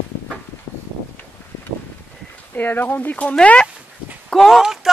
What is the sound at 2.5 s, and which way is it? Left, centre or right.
Speech, left.